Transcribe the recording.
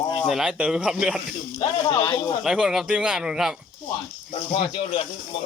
ได้หลายเติบครับเลือด หลายคนครับ ทีมงานคนครับ มันพ่อเจ้าเลือด